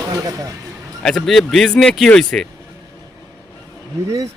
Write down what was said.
কলকাতা। আচ্ছা, ব্রিজ নিয়ে কি হয়েছে? ব্রিজ।